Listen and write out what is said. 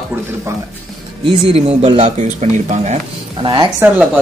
கொடுத்துருப்பாங்க. Easy removable lock use பண்ணியிருப்பாங்க. ஆனால் ஆக்சரில்.